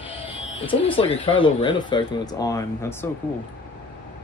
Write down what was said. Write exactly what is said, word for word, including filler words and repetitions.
It's almost like a Kylo Ren effect when it's on. That's so cool.